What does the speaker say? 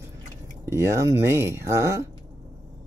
Yummy, huh?